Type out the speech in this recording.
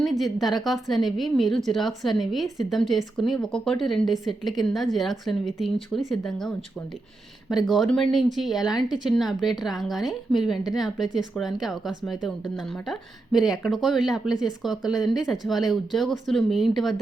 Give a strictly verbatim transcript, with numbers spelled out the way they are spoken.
దరఖాస్తులు అనేవి మీరు జిరాక్స్లు అనేవి సిద్ధం చేసుకుని ఒక్కొక్కటి రెండు సెట్ల కింద జిరాక్స్లు అనేవి తీయించుకుని సిద్ధంగా ఉంచుకోండి. మరి గవర్నమెంట్ నుంచి ఎలాంటి చిన్న అప్డేట్ రాగానే మీరు వెంటనే అప్లై చేసుకోవడానికి అవకాశం అయితే ఉంటుందన్నమాట. మీరు ఎక్కడికో వెళ్ళి అప్లై చేసుకోక్కర్లేదండి. సచివాలయ ఉద్యోగస్తులు మీ ఇంటి వద్ద.